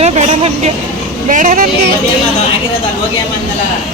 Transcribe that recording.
ಬೇಡ ನನಗೆ, ಬೇಡ ನನಗೆ. ಆಗಿರೋದು ಅಲ್ಲಿ ಹೋಗಿ ಅಮ್ಮ ಅಂದಲ್ಲ.